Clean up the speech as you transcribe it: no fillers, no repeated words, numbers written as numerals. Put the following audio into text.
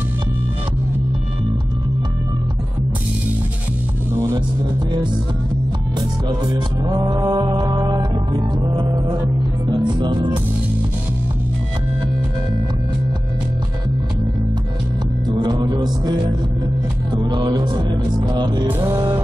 Nu neskaties, neskaties pāri plecam. Tur auļos skrien, es kādi.